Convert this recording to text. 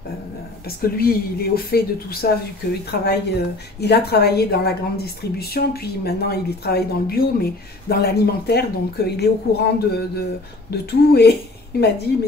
Parce que lui, il est au fait de tout ça, vu qu'il travaille, il a travaillé dans la grande distribution, puis maintenant il travaille dans le bio, mais dans l'alimentaire, donc il est au courant de tout. Et il m'a dit, mais